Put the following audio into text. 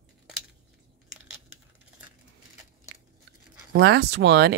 Last one